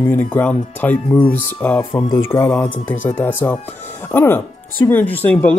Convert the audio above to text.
Immune to ground type moves from those Groudons and things like that. So I don't know, super interesting. But